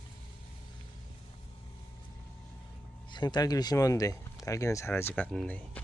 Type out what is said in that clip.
생딸기를 심었는데 딸기는 자라지가 않네.